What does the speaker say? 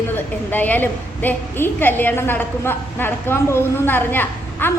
എന്തായാലും ദേ ഈ കല്യാണം നടക്കാൻ പോകുന്നു എന്നറിഞ്ഞ ആ.